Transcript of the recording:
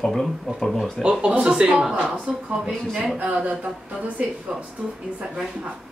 Problem? What problem was that? Also Almost the same. Cough, also coughing. Then the doctor said got stone inside very hard.